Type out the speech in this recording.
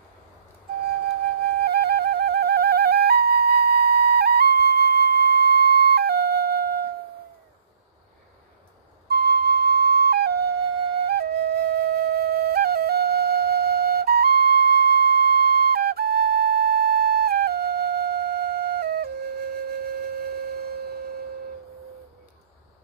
(no speech)